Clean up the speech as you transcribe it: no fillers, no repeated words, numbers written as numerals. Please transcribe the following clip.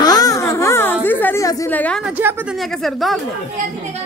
Ajá, así sería. Si le gana Chepe tenía que ser doble.